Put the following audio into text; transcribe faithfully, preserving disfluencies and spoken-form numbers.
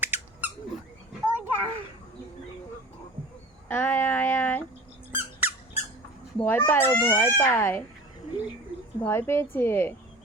আয় আয় আয়। ভয় পায় ও, ভয় পায়, ভয় পেয়েছে।